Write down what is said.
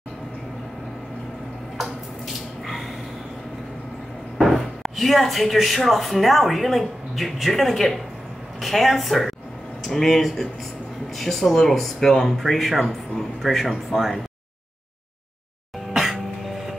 You gotta take your shirt off now or you're gonna get cancer. I mean, it's just a little spill. I'm pretty sure I'm fine.